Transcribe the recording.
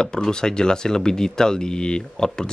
Perlu saya jelasin lebih detail di output.